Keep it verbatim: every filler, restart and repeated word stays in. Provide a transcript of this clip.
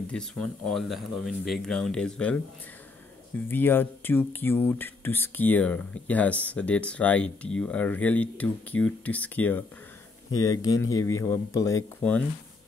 This one, all the Halloween background as well. We are too cute to scare. Yes, that's right, you are really too cute to scare. Here again, here we have a black one.